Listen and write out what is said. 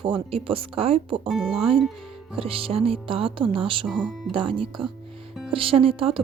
І по скайпу онлайн хрещений тато нашого Даніка. Хрещений тато.